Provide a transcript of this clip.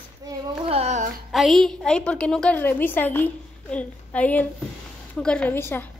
Vamos a... Ahí, porque nunca revisa aquí. Ahí nunca revisa.